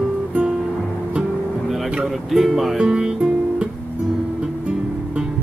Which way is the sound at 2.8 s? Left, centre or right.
Centre.